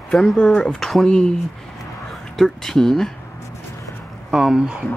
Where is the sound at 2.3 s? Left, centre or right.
Centre.